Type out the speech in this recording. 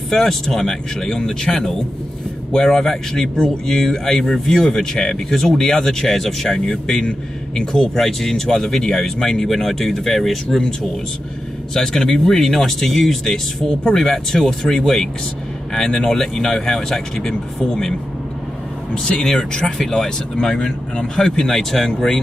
First time actually on the channel where I've actually brought you a review of a chair, because all the other chairs I've shown you have been incorporated into other videos, mainly when I do the various room tours. So it's going to be really nice to use this for probably about 2 or 3 weeks, and then I'll let you know how it's actually been performing. I'm sitting here at traffic lights at the moment and I'm hoping they turn green.